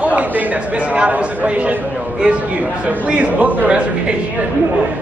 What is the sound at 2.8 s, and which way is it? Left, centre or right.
A man's voice, right.